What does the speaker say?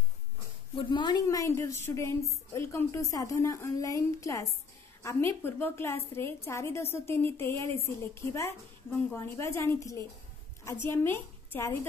Good morning, my dear students. Welcome to Sadhana online class. ଆମେ ପୂର୍ବ କ୍ଲାସ୍ରେ 4 10 3 43 ଲେଖିବା ଏବଂ ଗଣିବା ଜାଣିଥିଲେ। ଆଜି ଆମେ 4।